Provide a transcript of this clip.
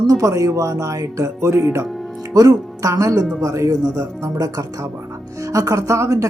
പറയുവാനായിട്ട് ഒരു ഇടം, ഒരു തണൽ എന്ന് പറയുന്നത് നമ്മുടെ കർത്താവാണ്. ആ കർത്താവിന്റെ